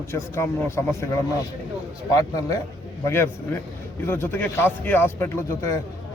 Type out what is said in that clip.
ಚೆಸ್ಕಾಮ್ ಸಮಸ್ಯೆಗಳನ್ನು ಸ್ಪಾಟ್ನಲ್ಲೇ ಬಗೆಹರಿಸಿದ್ವಿ. ಇದರ ಜೊತೆಗೆ ಖಾಸಗಿ ಹಾಸ್ಪಿಟ್ಲ್ ಜೊತೆ.